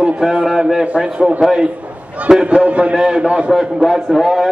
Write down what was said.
Little turn over there, Frenchville P. Bit of pilfering there, nice work from Gladstone High.